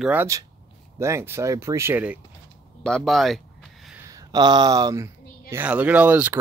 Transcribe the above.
Garage. Thanks. I appreciate it. Bye-bye. Yeah, look at all those.